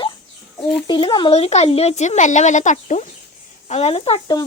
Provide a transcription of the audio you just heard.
കൂട്ടിൽ നമ്മളൊരു കല്ല് വെച്ച് മെല്ലെ മെല്ലെ തട്ടും. അങ്ങനെ തട്ടുമ്പോൾ.